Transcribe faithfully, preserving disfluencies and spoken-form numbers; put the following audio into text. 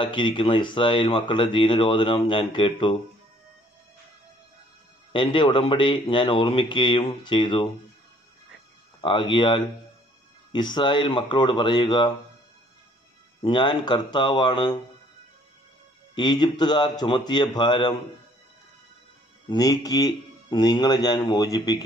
ആക്കിയിരിക്കുന്ന Israel മക്കളുടെ ദീനരോദനം ഞാൻ കേട്ടു. എന്റെ ഉടമ്പടി ഞാൻ ഓർമ്മിക്കുകയും ചെയ്തു. ആകയാൽ ഇസ്രായേൽ മക്കളോട് പറയുക, ഞാൻ കർത്താവാണ്. ഈജിപ്തുകാർ ചുമത്തിയ ഭാരം നീക്കി നിങ്ങളെ ഞാൻ മോചിപ്പിക്കും.